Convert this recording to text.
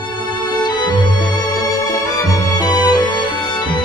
(no speech)